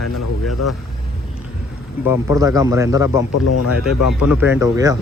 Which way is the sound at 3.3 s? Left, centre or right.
Left.